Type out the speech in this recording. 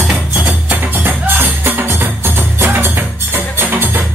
(no speech)